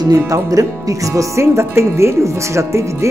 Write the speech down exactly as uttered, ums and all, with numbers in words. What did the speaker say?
Continental Grand Prix. Você ainda tem dele? Você já teve dele?